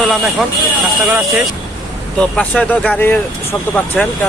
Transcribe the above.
হলাম এখন, নাস্তা করা শেষ। তো পাশে হয়তো গাড়ির শব্দ পাচ্ছেন।